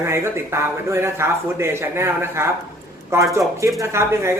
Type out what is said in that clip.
ยังไงก็ติดตามกันด้วยนะครับ Food Day Channel นะครับ ก่อนจบคลิปนะครับยังไง